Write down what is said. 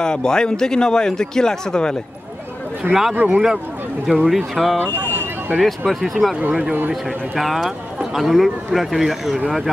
भए हुन्थ्यो कि नभए हुन्थ्यो, के लाग्छ तपाईँलाई? चुनाव हुन जरुरी छ, तर यस परिस्थितिमा हुन जरुरी छैन। जहाँ आन्दोलन पुरा चलिरहेको छ।